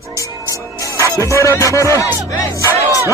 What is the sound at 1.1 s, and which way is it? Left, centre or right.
Speech, left.